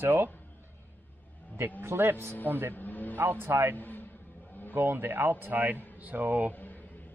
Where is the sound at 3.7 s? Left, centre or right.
Left.